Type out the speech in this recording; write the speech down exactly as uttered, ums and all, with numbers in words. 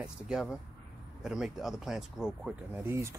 Together, it'll make the other plants grow quicker. Now these